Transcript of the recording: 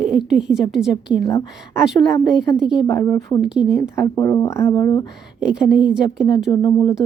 একটু হিজাব টিজাব কিনলাম। আসলে আমরা এখান থেকে বারবার ফোন কিনি, তারপরও আবারও এখানে হিজাব কেনার জন্য মূলত।